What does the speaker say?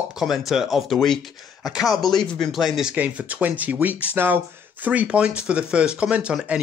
Commenter of the week. I can't believe we've been playing this game for 20 weeks now. 3 points for the first comment on any